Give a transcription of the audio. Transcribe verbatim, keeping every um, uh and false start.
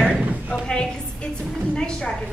Okay, because it's a really nice jacket.